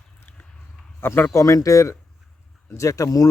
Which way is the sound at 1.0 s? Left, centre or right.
Left.